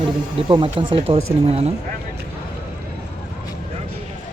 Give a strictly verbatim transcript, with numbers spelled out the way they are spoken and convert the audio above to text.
ನೋಡಿ, ಡಿಪೋ ಮತ್ತೊಂದು ಸಲ ತೋರಿಸ್ತೀನಿ ನಿಮಗೆ ನಾನು.